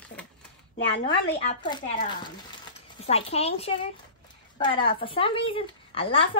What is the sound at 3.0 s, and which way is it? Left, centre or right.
A woman's voice, left.